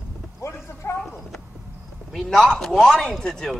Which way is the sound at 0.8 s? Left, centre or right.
Left.